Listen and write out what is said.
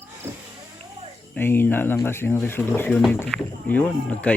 Mahina lang kasi ang resolusyon nito. Yun, nagka.